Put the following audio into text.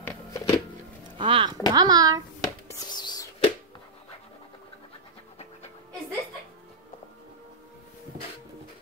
Ah, Mama. Is this the...